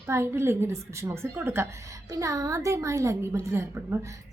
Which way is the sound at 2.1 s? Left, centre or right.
Right.